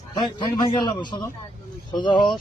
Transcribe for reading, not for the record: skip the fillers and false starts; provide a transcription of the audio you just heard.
ঠ্যাং ভেঙে গেলাম, সোজা সোজা।